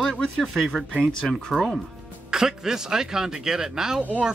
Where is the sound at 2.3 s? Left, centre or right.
Centre.